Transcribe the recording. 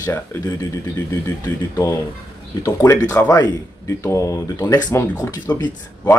De ton collègue de travail, de ton ex-membre du groupe Kiff No Beat. Voilà.